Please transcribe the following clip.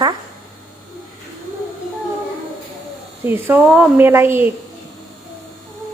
คะ สีส้มมีอะไรอีก?